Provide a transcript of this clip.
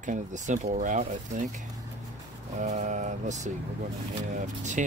Kind of the simple route, I think. Let's see, we're going to have 10.